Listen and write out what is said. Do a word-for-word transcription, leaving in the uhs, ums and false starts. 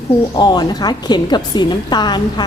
พูอ่อนนะคะ เข็นกับสีน้ำตาลค่ะ